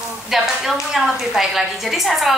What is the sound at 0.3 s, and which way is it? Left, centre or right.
A woman's voice, centre.